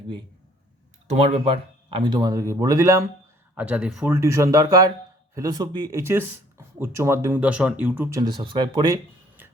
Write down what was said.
তোমার ব্যাপার, আমি তোমাদেরকে বলে দিলাম। আর যাদের ফুল টিউশন দরকার, ফিলোসফি এইচএস উচ্চ মাধ্যমিক দর্শন YouTube channel subscribe করে।